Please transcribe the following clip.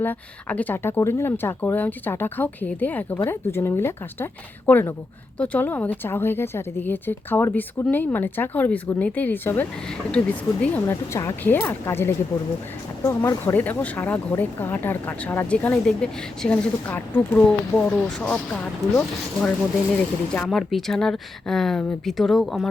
আগে চাটা করে নিলাম, চা করে আমি চাটা খাও, খেয়ে দিয়ে একেবারে দুজনে মিলে কাজটা করে নেবো। তো চলো আমাদের চা হয়ে গেছে। আর এদিকে হচ্ছে খাওয়ার বিস্কুট নেই, মানে চা খাওয়ার বিস্কুট নেই, তাই ঋষভের একটু বিস্কুট দিই, আমরা একটু চা খেয়ে আর কাজে লেগে পড়বো। আর তো আমার ঘরে দেখো সারা ঘরে কাঠ আর কাঠ, সারা যেখানেই দেখবে সেখানে শুধু কাঠ টুকরো বড় সব কাঠগুলো ঘরের মধ্যে এনে রেখে দিয়েছে। আমার বিছানার ভিতরেও আমার।